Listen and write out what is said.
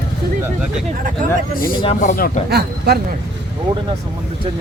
ഇനി ഞാൻ പറഞ്ഞോട്ടെ. പറഞ്ഞോളൂ. റോഡിനെ സംബന്ധിച്ച്.